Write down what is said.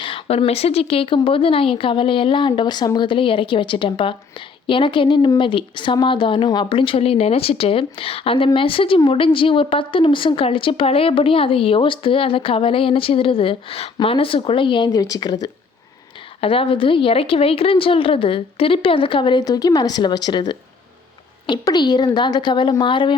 ஒரு மெசேஜ் கேட்கும்போது நான் என் கவலையெல்லாம் ஆண்டவர் சமூகத்தில் இறக்கி வச்சிட்டேன்ப்பா, எனக்கு என்ன நிம்மதி சமாதானம் அப்படின்னு சொல்லி நினச்சிட்டு அந்த மெசேஜ் முடிஞ்சு ஒரு 10 நிமிஷம் கழித்து பழையபடியும் அதை யோசித்து அந்த கவலை என்ன செய்திருது, மனசுக்குள்ளே ஏந்தி வச்சுக்கிறது. அதாவது இறக்கி வைக்கிறேன்னு சொல்கிறது, திருப்பி அந்த கவலையை தூக்கி மனசில் வச்சிருது. இப்படி இருந்தால் அந்த கவலை மாறவே.